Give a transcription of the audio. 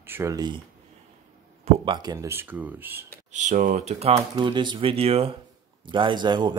Actually put back in the screws. So to conclude this video, guys, I hope